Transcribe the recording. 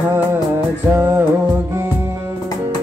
जाओगी।